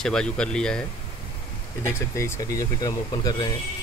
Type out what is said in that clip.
बाजू कर लिया है। ये देख सकते हैं इसका डीजल फिल्टर हम ओपन कर रहे हैं।